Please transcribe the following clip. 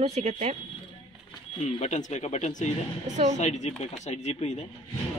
ಸಿಗುತ್ತೆ. ಬಟನ್ಸ್ ಬೇಕಾ? ಬಟನ್ಸ್ ಇದೆ. ಸೈಡ್ ಜಿಪ್ ಬೇಕಾ? ಸೈಡ್ ಜಿಪ್ ಇದೆ.